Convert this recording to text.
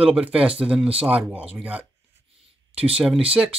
A little bit faster than the sidewalls. We got 276.